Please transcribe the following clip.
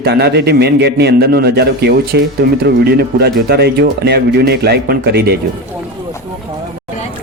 Tanariri main ગેટની અંદરનો નજારો કેવો છે, તો મિત્રો, વિડીયોને પૂરા જોતા રહેજો અને આ વિડીયોને એક લાઇક પણ કરી દેજો.